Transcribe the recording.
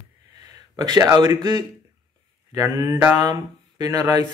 പക്ഷെ അവർക്ക് രണ്ടാം പിണറായി.